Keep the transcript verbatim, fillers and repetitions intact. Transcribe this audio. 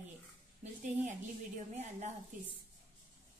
मिलते हैं अगली वीडियो में। अल्लाह हाफिज़।